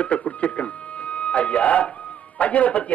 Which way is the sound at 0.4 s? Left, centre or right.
Left.